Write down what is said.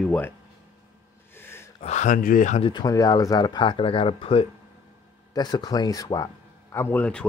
What? $100, $120 out of pocket I gotta put. That's a clean swap. I'm willing to